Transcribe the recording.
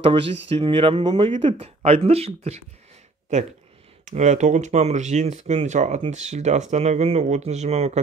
Вообще сенің мейрамың болмай кетеді. Айтыңдаршы, жігіттер. Так, 9 мамыр — Жеңіс күні, 6 шілде — Астана күні, 30 мамыр.